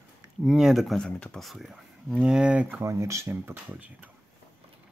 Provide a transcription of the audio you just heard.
Nie do końca mi to pasuje. Niekoniecznie mi podchodzi to.